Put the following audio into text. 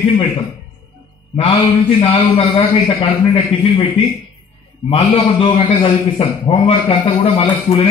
Tiffin పెడతాం. 4 నుంచి 4:30 దాకా ఇంత కడుపు నిండా టిఫిన్ పెట్టి మళ్ళీ ఒక 2 గంట చదివిస్తాం. హోంవర్క్ అంతా కూడా మళ్ళీ స్కూల్లోనే.